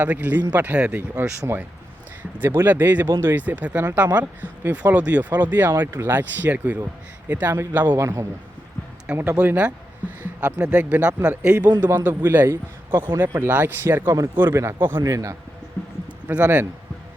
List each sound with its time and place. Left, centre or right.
0.0 s speech: right
1.1 s speech: right
9.1 s a man's voice: right
15.0 s a man's voice: right
15.8 s a sound: left
16.2 s speech: centre